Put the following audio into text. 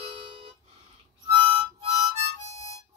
(no speech)